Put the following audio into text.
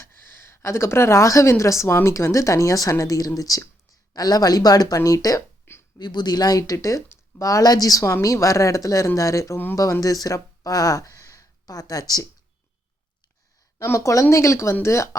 அதுக்கப்புறம் ராகவேந்திர சுவாமிக்கு வந்து தனியாக சன்னதி இருந்துச்சு. நல்லா வழிபாடு பண்ணிவிட்டு விபூதிலாம் இட்டுட்டு பாலாஜி சுவாமி வர்ற இடத்துல இருந்தார். ரொம்ப வந்து சிறப்பாக பார்த்தாச்சு. நம்ம குழந்தைகளுக்கு வந்து.